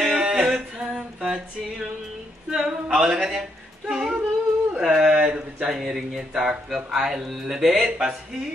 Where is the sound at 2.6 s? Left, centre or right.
Centre.